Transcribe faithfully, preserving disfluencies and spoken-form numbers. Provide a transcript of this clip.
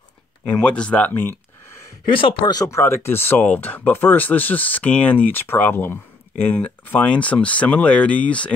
And what does that mean? Here's how partial product is solved. But first, let's just scan each problem and find some similarities.